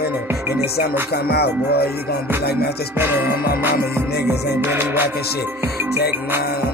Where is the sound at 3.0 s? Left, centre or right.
Right.